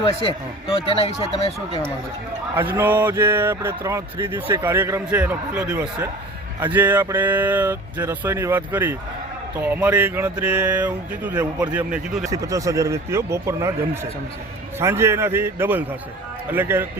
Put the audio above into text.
દિવસ છે, તો તેના વિશે તમે શું કહેવા માંગો છો? આજનો જે આપણે 3 દિવસીય કાર્યક્રમ છે એનો પહેલો દિવસ છે. આજે આપણે જે રસોઈની વાત કરી તો અમારી ગણતરી એવું કીધું છે, ઉપરથી અમને કીધું છે 50,000 વ્યક્તિઓ બપોરના જમશે, સાંજે એનાથી ડબલ થશે, એટલે કે.